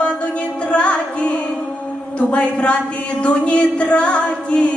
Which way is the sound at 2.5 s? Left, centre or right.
Left.